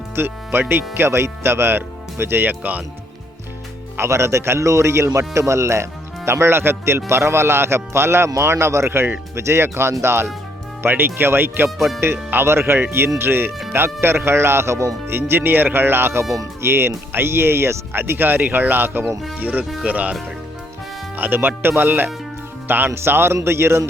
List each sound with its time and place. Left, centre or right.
0.2 s speech: right
3.9 s speech: right
15.1 s speech: right
21.2 s speech: right